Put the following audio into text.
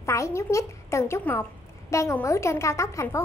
Phải nhúc nhích từng chút một. Đang ùn ứ trên cao tốc Thành phố.